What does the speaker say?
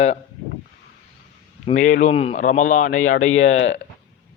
மேலும் ரமலானை அடைய.